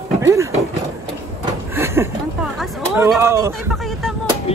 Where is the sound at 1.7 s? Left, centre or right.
Centre.